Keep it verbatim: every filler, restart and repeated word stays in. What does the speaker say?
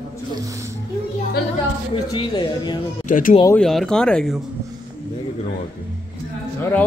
कोई चीज़ है यार यहाँ पे। चाचू आओ यार, कहाँ रह गए हो? मैं क्या करूँ आके? यार आओ।